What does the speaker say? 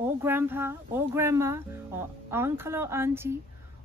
Or grandpa, or grandma, or uncle or auntie.